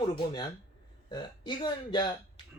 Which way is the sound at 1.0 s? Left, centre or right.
Centre.